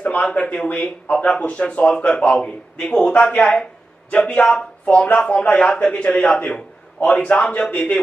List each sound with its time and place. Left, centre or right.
0.0 s speech: left
2.0 s a man's voice: centre
7.0 s a man's voice: left
7.4 s a man's voice: centre